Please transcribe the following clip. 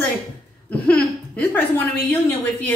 This person want a reunion with you.